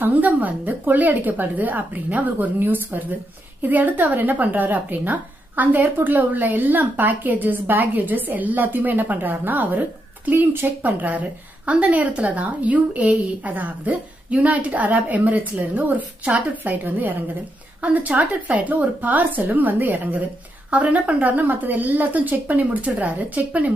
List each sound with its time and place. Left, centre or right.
0.0 s a woman's voice: right